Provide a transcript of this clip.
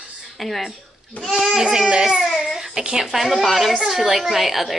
Anyway, using this. I can't find the bottoms to like my other